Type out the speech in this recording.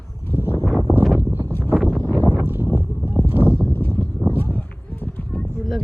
Burada.